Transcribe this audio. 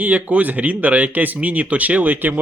Якогось гріндера, якесь міні-точило, яке